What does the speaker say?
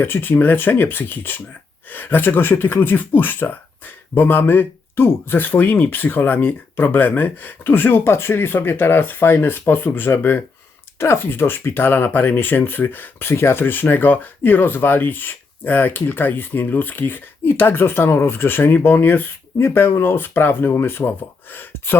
Im leczenie psychiczne? Dlaczego się tych ludzi wpuszcza? Bo mamy tu ze swoimi psycholami problemy, którzy upatrzyli sobie teraz fajny sposób, żeby trafić do szpitala na parę miesięcy psychiatrycznego i rozwalić kilka istnień ludzkich i tak zostaną rozgrzeszeni, bo on jest niepełnosprawny umysłowo. Co